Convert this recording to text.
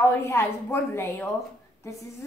Already has one layer. This is